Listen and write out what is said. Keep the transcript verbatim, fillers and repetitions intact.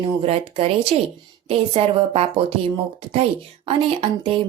વ્રત કરે છે તે સર્વ પાપોથી મુક્ત થઈ અને અંતે.